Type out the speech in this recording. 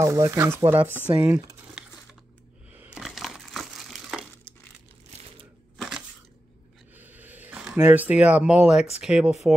Looking is what I've seen. And there's the Molex cable for